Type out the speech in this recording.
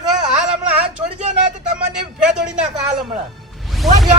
હાલ હમણાં હાથ છોડી દો ને તો તમને ફેદોડી નાખે હાલ હમણાં.